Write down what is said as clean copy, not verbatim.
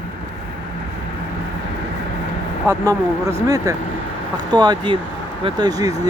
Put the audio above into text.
Одному, розумієте? А хто один в этой жизни?